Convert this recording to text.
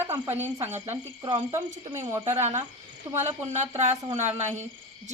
कंपनीने सांगितलं की क्रॉम्प्टनची तुम्ही मोटर आणा, तुम्हाला पुन्हा त्रास होणार नाही.